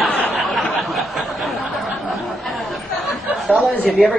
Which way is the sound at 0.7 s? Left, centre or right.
Centre.